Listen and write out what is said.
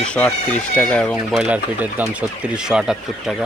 38 টাকা এবং ব্রয়লার ফিডের দাম 3678 টাকা।